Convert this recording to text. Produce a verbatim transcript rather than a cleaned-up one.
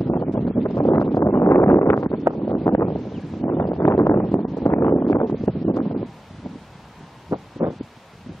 (no speech)